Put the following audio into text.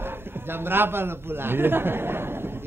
Jam berapa lo pulang?